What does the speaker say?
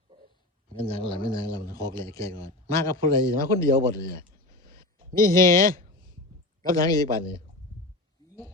แม่นหยังล่ะ แม่นหยังล่ะ มันคอกแหลกแกก่อน มากับผู้ใด มาคนเดียวบ่เนี่ย มีแหกับหยังอีกบัดนี้